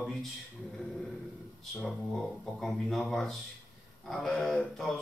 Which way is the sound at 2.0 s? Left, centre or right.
Centre.